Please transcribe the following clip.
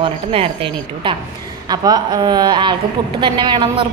പറഞ്ഞിട്ട് നേരത്തെ എണീറ്റു കേട്ടോ. അപ്പോൾ ആൾക്ക് പുട്ട് തന്നെ വേണം.